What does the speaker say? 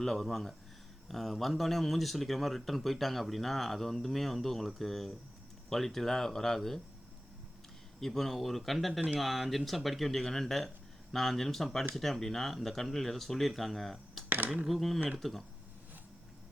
உள்ளே வருவாங்க. வந்தோடனே மூஞ்சி சுளிக்கிற மாதிரி ரிட்டன் போயிட்டாங்க அப்படின்னா அது வந்துமே வந்து உங்களுக்கு குவாலிட்டியில் வராது. இப்போ ஒரு கண்டென்ட்டை நீங்கள் 5 நிமிஷம் படிக்க வேண்டிய கண்டென்ட்டை நான் 5 நிமிஷம் படிச்சுட்டேன் அப்படின்னா இந்த கண்டென்ட்டில் ஏதோ சொல்லியிருக்காங்க அப்படின்னு கூகுளும் எடுத்துக்கும்.